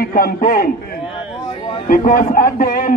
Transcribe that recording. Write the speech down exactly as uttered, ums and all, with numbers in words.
Campaign, because at the end.